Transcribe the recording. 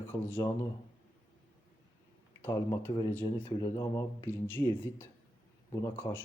Yakılacağını talimatı vereceğini söyledi ama 1. Yezid buna karşı.